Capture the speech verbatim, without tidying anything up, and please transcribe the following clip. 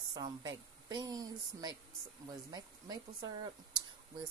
Some baked beans, make with maple syrup with.